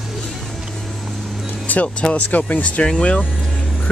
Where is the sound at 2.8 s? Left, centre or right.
Centre.